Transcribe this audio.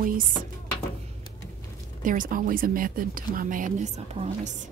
There is always a method to my madness, I promise.